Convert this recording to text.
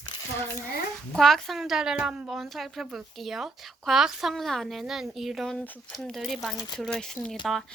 저는 과학 상자를 한번 살펴볼게요. 과학 상자 안에는 이런 부품들이 많이 들어있습니다.